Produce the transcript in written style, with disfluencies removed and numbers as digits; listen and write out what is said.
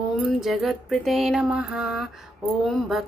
ఓం జగత్పితే నమః. ఓం.